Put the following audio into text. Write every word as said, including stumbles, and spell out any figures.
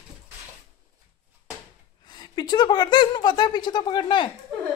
पीछे तो पकड़ते हैं, इसमें पता है पीछे तो पकड़ना है।